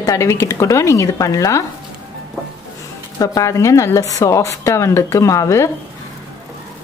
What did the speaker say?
தடவிக்கிட்டு கூட நீங்கள் இது பண்ணலாம். இப்போ பாருங்கள், நல்லா சாஃப்டாக வந்திருக்கு மாவு.